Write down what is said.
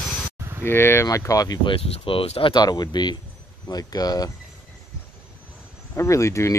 Yeah, my coffee place was closed. I thought it would be. Like, I really do need.